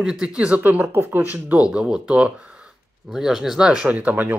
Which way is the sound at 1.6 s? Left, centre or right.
Centre.